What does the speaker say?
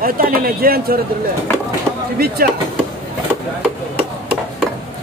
Tani na jian chora durle. Bicha.